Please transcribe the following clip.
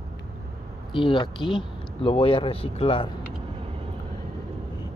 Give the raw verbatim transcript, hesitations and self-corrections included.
Y aquí lo voy a reciclar.